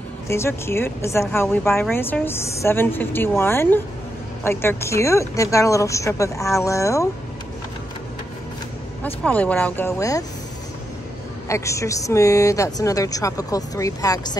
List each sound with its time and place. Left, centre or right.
0.3 s a woman's voice: centre
9.0 s speech: centre
11.4 s a woman's voice: centre